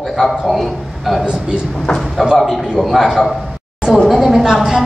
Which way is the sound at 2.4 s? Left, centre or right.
Centre.